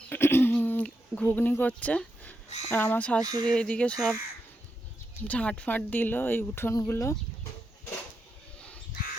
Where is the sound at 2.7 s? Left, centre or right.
Left.